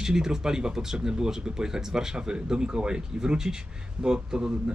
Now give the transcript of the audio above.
Litrów paliwa potrzebne było, żeby pojechać z Warszawy do Mikołajek i wrócić, bo to